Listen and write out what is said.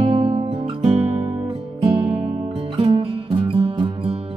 (no speech)